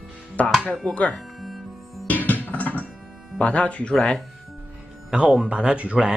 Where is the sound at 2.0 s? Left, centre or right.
Left.